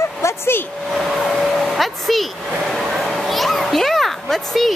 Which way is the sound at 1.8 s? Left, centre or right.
Centre.